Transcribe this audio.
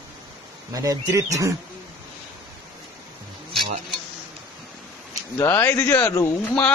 Mày đem chrit. Đấy, thấy chưa? Đủ má.